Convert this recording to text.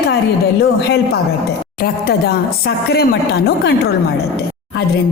ಕಾರ್ಯದಲ್ಲೂ help ಆಗುತ್ತೆ. ರಕ್ತದ ಸಕ್ಕರೆ ಮಟ್ಟನೂ ಕಂಟ್ರೋಲ್ ಮಾಡುತ್ತೆ. ಅದರಿಂದ.